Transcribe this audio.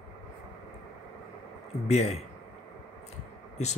व्यय।